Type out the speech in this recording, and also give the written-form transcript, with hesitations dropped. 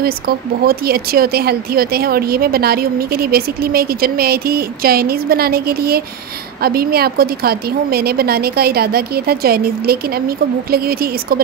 इसको बहुत ही अच्छे होते हैं, हेल्थी होते हैं। और ये मैं बना रही हूँ अम्मी के लिए। बेसिकली मैं किचन में आई थी चाइनीज़ बनाने के लिए। अभी मैं आपको दिखाती हूँ, मैंने बनाने का इरादा किया था चाइनीज़, लेकिन अम्मी को भूख लगी हुई थी, इसको।